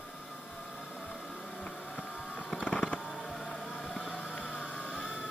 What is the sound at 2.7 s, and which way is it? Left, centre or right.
Music, left.